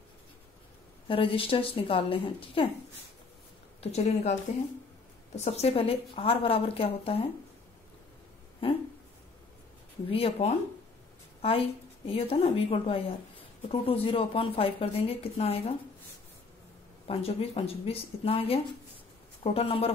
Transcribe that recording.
Registers निकालने हैं, ठीक है। तो चलिए निकालते हैं। तो सबसे पहले R बराबर क्या होता है, V upon I, यही होता है ना, V equal to I R। तो 220 अपॉन 5 कर देंगे, कितना आएगा, 5 20 5 20, इतना आ गया। Total number.